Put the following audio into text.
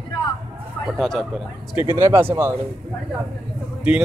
पट्ठा चेक करें। इसके कितने पैसे मांग रहे हो? तीन।